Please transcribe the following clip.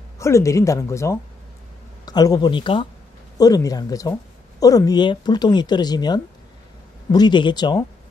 흘러내린다는 거죠. 알고 보니까 얼음이라는 거죠. 얼음 위에 불똥이 떨어지면 물이 되겠죠.